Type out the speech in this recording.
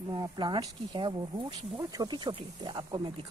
Plants की है वो रूट्स बहुत छोटी छोटी होती है। आपको मैं दिखा।